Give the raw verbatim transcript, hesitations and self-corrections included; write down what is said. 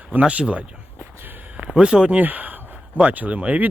В нашій владі. Ви сьогодні бачили моє відео.